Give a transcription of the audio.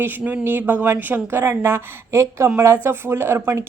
विष्णूंनी भगवान शंकरांना एक कमळाचं फूल अर्पण.